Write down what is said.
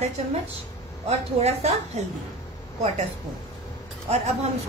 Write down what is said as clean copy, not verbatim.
चम्मच और थोड़ा सा हल्दी 1/4 स्पून। और अब हम।